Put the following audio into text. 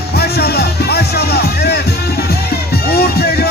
Maşallah, maşallah. Evet. Uğur Pehlivan.